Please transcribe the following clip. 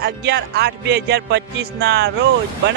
11/8/2025ના રોજ.